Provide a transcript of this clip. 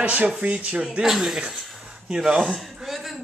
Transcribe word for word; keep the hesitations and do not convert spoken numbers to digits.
Special feature, dim licht. You know. Met een.